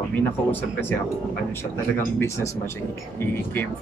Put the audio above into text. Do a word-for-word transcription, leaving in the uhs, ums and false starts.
May nakausap kasi ako, ano siya, talagang businessman siya. He, he came.